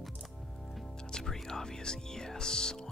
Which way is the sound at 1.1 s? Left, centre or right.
Centre.